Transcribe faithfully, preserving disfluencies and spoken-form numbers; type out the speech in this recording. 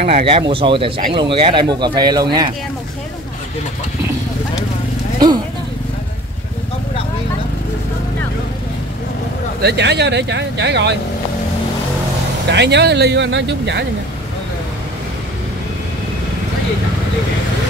Là ghé mua xôi tài sản luôn, ghé đây mua cà phê luôn nha. Để trả cho, để trả, trả rồi. Trả nhớ ly anh nói chút trả cho nha.